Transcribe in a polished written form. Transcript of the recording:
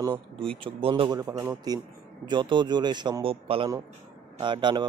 2 চোখ বন্ধ করে পালানো, 3 যত জোরে সম্ভব পালানো। আর ডানে।